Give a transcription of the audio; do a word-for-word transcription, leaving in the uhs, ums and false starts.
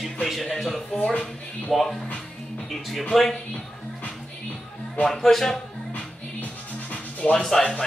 You place your hands on the floor, walk into your plank. One push-up, one side plank.